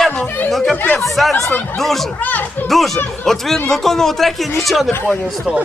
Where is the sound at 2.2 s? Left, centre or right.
Left.